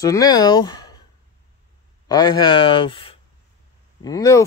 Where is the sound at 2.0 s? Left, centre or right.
Centre.